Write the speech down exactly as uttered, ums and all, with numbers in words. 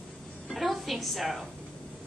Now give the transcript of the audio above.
I don't think so.